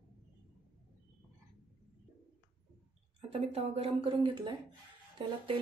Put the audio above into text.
आता मी तवा गरम करून घेतलाय, त्याला तेल.